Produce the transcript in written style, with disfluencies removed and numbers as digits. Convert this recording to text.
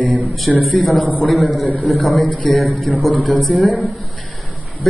שלפיו אנחנו יכולים לכמת כאב בתינוקות יותר צעירים.